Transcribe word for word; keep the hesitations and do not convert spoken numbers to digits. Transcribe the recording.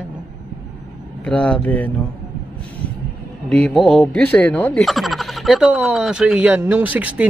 Grabe, no? Hindi mo obvious eh, no? Di- Ito, Sir Ian, nung sixteen.